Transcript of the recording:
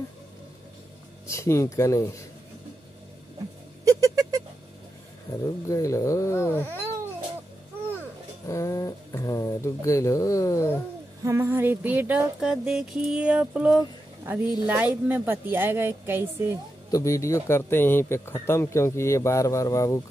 छींकने रुक गई लो, हाँ रुक गई लो। हमारे बेटा का देखिए आप लोग अभी लाइव में बतियाएगा कैसे। तो वीडियो करते हैं यहीं पे ख़त्म, क्योंकि ये बार बार बाबू।